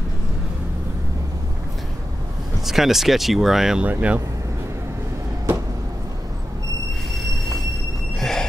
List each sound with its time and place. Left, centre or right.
2.6 s speech: centre
3.8 s speech: centre
8.2 s a sound: centre